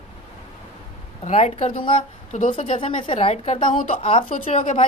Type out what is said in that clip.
Right कर दूंगा। तो दोस्तों जैसे मैं इसे राइट करता हूं तो आप सोच रहे हो कि भाई।